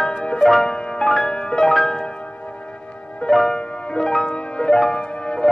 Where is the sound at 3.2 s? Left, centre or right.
Centre.